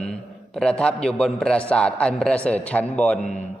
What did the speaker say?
ประทับอยู่บนปราสาทอันประเสริฐชั้นบน